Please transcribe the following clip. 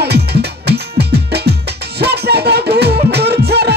সপে গুরুর।